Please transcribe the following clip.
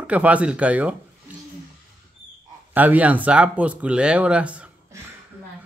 Porque fácil cayó. Habían sapos, culebras.